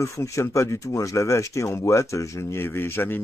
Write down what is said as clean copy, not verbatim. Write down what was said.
Ne fonctionne pas du tout, hein. Je l'avais acheté en boîte, je n'y avais jamais